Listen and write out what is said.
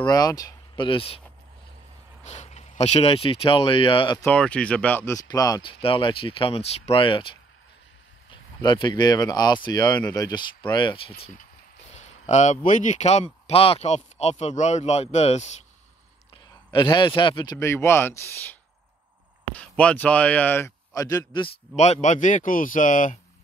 Around, but I should actually tell the authorities about this plant. They'll actually come and spray it. I don't think they even ask the owner, they just spray it. When you come park off a road like this, it has happened to me once. Once I did this, my vehicle's